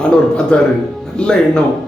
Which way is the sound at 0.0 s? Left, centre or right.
Centre.